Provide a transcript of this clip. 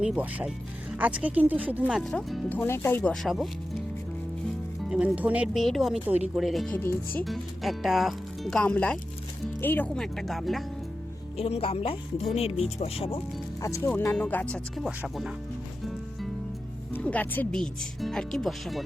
আমি বসাই। আজকে কিন্তু শুধুমাত্র ধনেটাই বসাবো এবং ধনের বেডও আমি তৈরি করে রেখে দিয়েছি একটা গামলায়, এই রকম একটা গামলা, এরকম গামলায় ধনের বীজ বসাবো আজকে। অন্যান্য গাছ আজকে বসাবো না, গাছের বীজ আর কি বসাবো।